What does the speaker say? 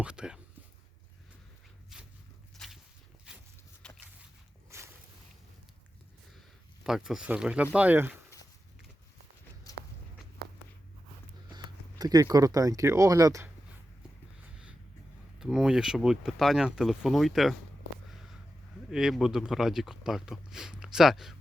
Допомогти. Так це все виглядає. Такий коротенький огляд. Тому, якщо будуть питання, телефонуйте і будемо раді контакту. Все.